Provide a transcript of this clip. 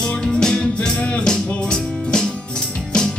Morton in Davenport.